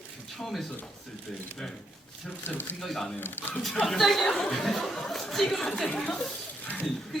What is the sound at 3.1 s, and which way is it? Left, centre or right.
Speech, left.